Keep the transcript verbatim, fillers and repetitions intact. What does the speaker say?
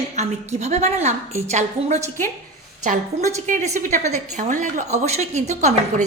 আমি কিভাবে বানালাম এই চাল কুমড়ো চিকেন। চাল কুমড়ো চিকেনের রেসিপিটা আপনাদের কেমন লাগলো অবশ্যই কিন্তু কমেন্ট করে।